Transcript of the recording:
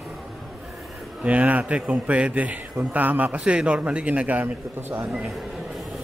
Tingnan natin kung pwede, kung tama. Kasi normally ginagamit ko to sa ano eh.